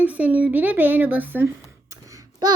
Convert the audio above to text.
Beğenirseniz bile beğeni basın.